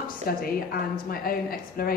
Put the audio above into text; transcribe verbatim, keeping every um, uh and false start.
Study and my own exploration.